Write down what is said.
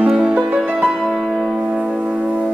(no speech)